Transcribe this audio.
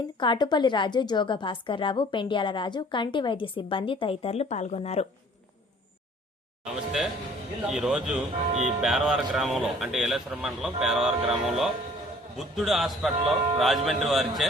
కాటుపల్లి రాజు, జోగ భాస్కర్రావు, పెండ్యాల రాజు, కంటి వైద్య సిబ్బంది తదితరులు పాల్గొన్నారు. నమస్తే. ఈరోజు ఈ పేరవరం గ్రామంలో, అంటే ఏలేశ్వరం మండలం పేరవరం గ్రామంలో బుద్ధుడు హాస్పిటల్ రాజమండ్రి వారిచే